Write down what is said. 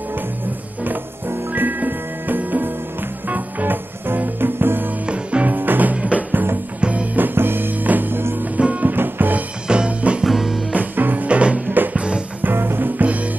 (no speech)